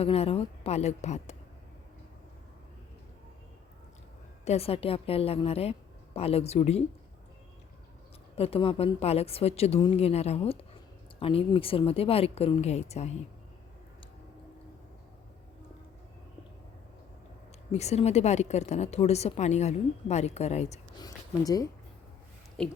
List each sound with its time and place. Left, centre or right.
0.0 s a woman's voice: left
4.4 s a woman's voice: left
8.4 s a woman's voice: left
17.7 s a woman's voice: left
21.0 s speech: centre